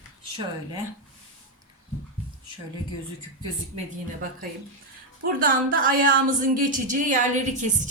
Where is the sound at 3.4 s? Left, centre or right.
Centre.